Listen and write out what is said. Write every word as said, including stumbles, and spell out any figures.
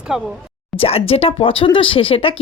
খাবো। যার যেটা পছন্দ সে সেটা।